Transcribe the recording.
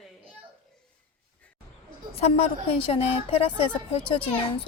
산마루 펜션의 테라스에서 펼쳐지는.